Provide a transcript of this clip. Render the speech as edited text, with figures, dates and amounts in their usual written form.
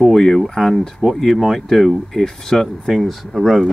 For you and what you might do if certain things arose.